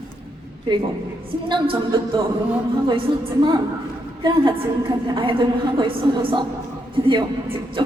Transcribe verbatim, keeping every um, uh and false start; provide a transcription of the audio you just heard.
그리고 십 년 전부터 응원하고 있었지만 크라가 지금까지 아이돌을 하고 있어줘서 드디어 직접.